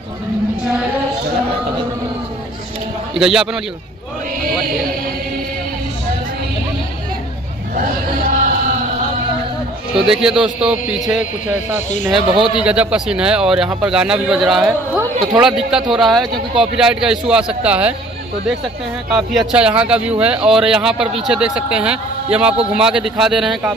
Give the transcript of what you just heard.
गैया अपन वाली। तो देखिए दोस्तों पीछे कुछ ऐसा सीन है, बहुत ही गजब का सीन है और यहाँ पर गाना भी बज रहा है, तो थोड़ा दिक्कत हो रहा है क्योंकि कॉपीराइट का इशू आ सकता है। तो देख सकते हैं काफ़ी अच्छा यहाँ का व्यू है और यहाँ पर पीछे देख सकते हैं, ये हम आपको घुमा के दिखा दे रहे हैं।